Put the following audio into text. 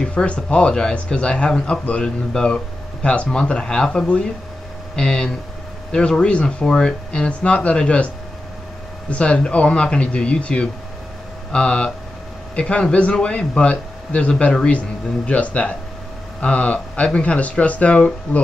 First apologize because I haven't uploaded in about the past month and a half, I believe, and there's a reason for it, and it's not that I just decided, oh, I'm not going to do YouTube. It kind of is in a way, but there's a better reason than just that. I've been kind of stressed out, a little.